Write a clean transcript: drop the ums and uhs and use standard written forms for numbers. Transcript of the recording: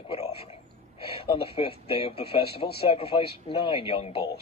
Offering. On the fifth day of the festival, sacrifice 9 young bulls.